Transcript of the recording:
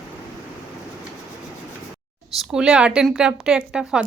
স্কুলে art and ক্রাফটে একটা।